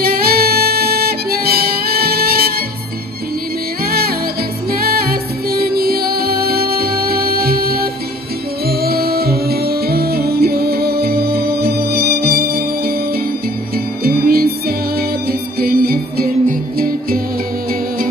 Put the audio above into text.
Alejes y ni me hagas más daño. Oh, no. Tú bien sabes que no fue mi culpa.